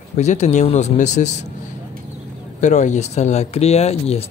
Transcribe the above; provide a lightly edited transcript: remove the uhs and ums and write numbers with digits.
Pues ya tenía unos meses, pero ahí está la cría y